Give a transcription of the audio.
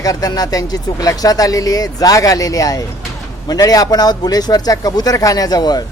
कार्यकर्त्यांना त्यांची चूक लक्षात आलेली आहे, जाग आलेली आहे. मंडळी, आपण आहोत भुलेश्वरच्या कबूतरखान्याजवळ.